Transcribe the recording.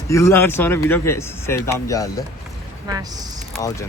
Yıllar sonra vlog sevdam geldi. Ver. Al canım.